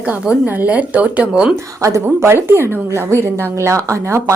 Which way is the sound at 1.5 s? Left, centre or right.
Right.